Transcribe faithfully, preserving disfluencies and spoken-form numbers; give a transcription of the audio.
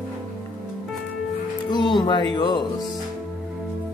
Oh my gosh.